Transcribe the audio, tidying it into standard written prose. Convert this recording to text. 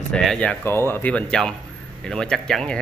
Sẽ gia cố ở phía bên trong thì nó mới chắc chắn nha.